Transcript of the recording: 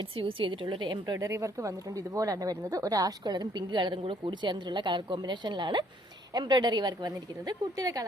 Use ചെയ്തിട്ടുള്ള ഒരു embroidery work വന്നിട്ടുണ്ട്. ഇതുപോലാണ് വരുന്നത്. ഒരു ആഷ് കളറും പിങ്ക് കളറും കൂടെ കൂടി ചേർന്നിട്ടുള്ള കളർ കോമ്പിനേഷനിലാണ് എംബ്രോയ്ഡറി വർക്ക് വന്നിരിക്കുന്നത്. കുർത്തിയുടെ കളർ.